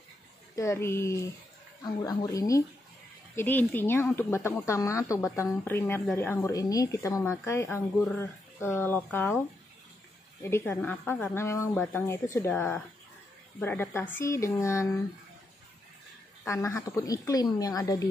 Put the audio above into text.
dari anggur-anggur ini. Jadi intinya untuk batang utama atau batang primer dari anggur ini kita memakai anggur lokal. Jadi karena apa? Karena memang batangnya itu sudah beradaptasi dengan tanah ataupun iklim yang ada di